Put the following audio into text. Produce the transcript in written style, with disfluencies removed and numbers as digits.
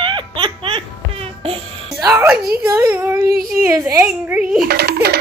Oh, she coming for me. She is angry.